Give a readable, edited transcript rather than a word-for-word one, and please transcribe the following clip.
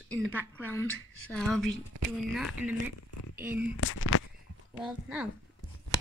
In the background, so I'll be doing that in a minute. Well, now.